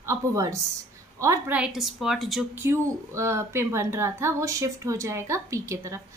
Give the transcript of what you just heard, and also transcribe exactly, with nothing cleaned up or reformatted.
Upwards और bright spot जो Q पे बन रहा था वो शिफ्ट हो जाएगा पी के तरफ।